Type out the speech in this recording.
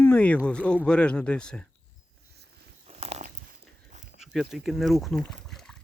Ми його обережно, да й все. Щоб я тільки не рухнув.